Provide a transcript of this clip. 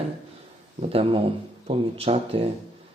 Будемо помічати.